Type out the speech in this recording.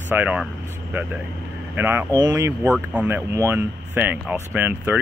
Sidearms that day. And I only work on that one thing. I'll spend 30